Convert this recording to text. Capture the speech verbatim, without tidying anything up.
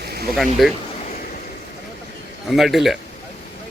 അപ്പോൾ കണ്ട് നന്നായിട്ടില്ലേ?